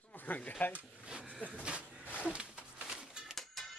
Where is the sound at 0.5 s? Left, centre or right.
Left.